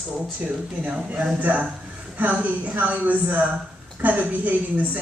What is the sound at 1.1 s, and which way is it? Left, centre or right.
A woman's voice, right.